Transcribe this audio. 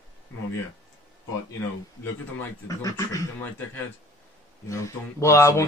Well, yeah. But, you know, look at them like, don't treat them like dickhead. You know, don't. Well, I won't.